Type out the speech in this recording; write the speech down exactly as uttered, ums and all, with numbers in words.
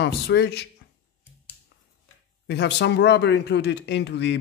Off switch. We have some rubber included into the